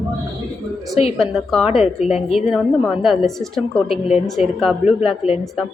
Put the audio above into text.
So இப்போ இந்த card இருக்குல்ல, இதில் வந்து நம்ம வந்து அதில் system coating lens இருக்கா, blue black lens தான்.